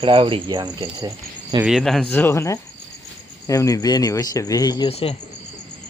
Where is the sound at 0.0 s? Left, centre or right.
Right.